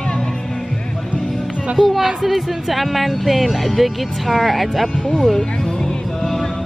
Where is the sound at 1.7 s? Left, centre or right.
Centre.